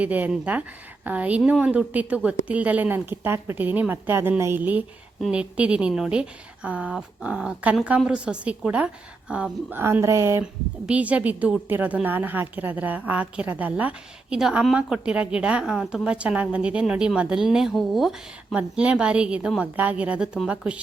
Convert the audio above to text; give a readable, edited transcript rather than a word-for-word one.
ಇದೆ ಅಂತ. ಇನ್ನೂ ಒಂದು ಹುಟ್ಟಿತ್ತು, ಗೊತ್ತಿಲ್ಲದಲ್ಲೇ ನಾನು ಕಿತ್ತಾಕ್ಬಿಟ್ಟಿದ್ದೀನಿ. ಮತ್ತೆ ಅದನ್ನು ಇಲ್ಲಿ ನೆಟ್ಟಿದ್ದೀನಿ ನೋಡಿ. ಕನಕಾಂಬ್ರ ಸೊಸಿ ಕೂಡ ಅಂದರೆ ಬೀಜ ಬಿದ್ದು ಹುಟ್ಟಿರೋದು, ನಾನು ಹಾಕಿರೋದಲ್ಲ. ಇದು ಅಮ್ಮ ಕೊಟ್ಟಿರೋ ಗಿಡ, ತುಂಬ ಚೆನ್ನಾಗಿ ಬಂದಿದೆ ನೋಡಿ. ಮೊದಲನೇ ಹೂವು, ಮೊದಲನೇ ಬಾರಿಗೆ ಇದು ಮಗ್ಗಾಗಿರೋದು, ತುಂಬ ಖುಷಿ.